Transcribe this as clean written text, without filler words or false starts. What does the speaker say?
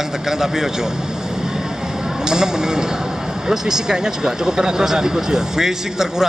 Tegang tapi ojo nemen-nemen ngono. Terus fisik kayaknya juga cukup terkuras tadi, Coach, ya. Fisik terkuras.